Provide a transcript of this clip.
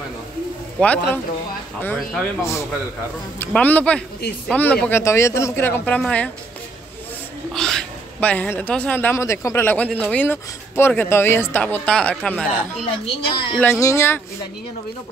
Bueno. 4. Ah, pues está bien, vamos a comprar el carro. Vámonos pues. Vámonos porque todavía tenemos que ir a comprar más allá. Ay, vaya, entonces andamos de compra, la Wendy no vino porque todavía está botada la cámara. ¿Y la niña? ¿Y la niña? Y la niña no vino.